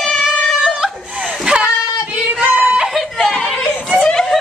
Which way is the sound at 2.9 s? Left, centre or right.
Centre.